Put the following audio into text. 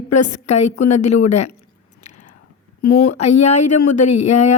plus കഴിക്കുന്നതിലൂടെ 5000 മുതൽ